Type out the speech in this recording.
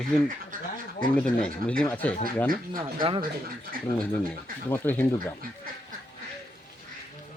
মুসলিম কিন্তু নেই। মুসলিম আছে গ্রামে? না, গ্রামের ভেতরে। কোনো মুসলিম নেই, শুধুমাত্র হিন্দু গ্রাম।